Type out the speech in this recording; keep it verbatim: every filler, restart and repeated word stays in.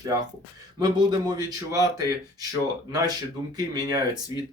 Шляху. Ми будемо відчувати, що наші думки міняють світ.